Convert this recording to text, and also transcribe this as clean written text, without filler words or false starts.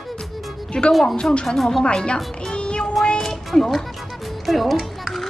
就跟网上传统的方法一样。哎呦喂，哎呦，哎呦。